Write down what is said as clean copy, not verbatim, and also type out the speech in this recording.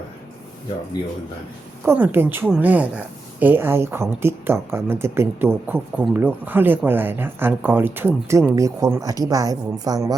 ยอดวิวขึ้นไป ก็มันเป็นช่วงแรกอะ AI ของ TikTok อะมันจะเป็นตัวควบคุมโลกเขาเรียกว่าอะไรนะอัลกอริทึมซึ่งมีคนอธิบายให้ผมฟังว่า